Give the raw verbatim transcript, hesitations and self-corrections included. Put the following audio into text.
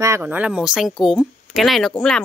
Hoa của nó là màu xanh cốm. Cái này nó cũng là.